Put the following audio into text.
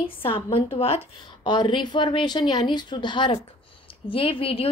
सामंतवाद और रिफॉर्मेशन यानी सुधारक। ये वीडियो।